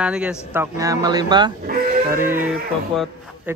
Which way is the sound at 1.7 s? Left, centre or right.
Right.